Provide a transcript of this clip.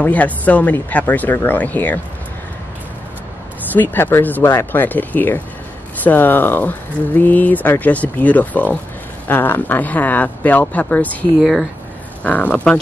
We have so many peppers that are growing here. Sweet peppers is what I planted here. So these are just beautiful. I have bell peppers here, a bunch.